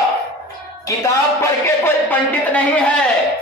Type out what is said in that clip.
किताब पढ़ के कोई पंडित नहीं है।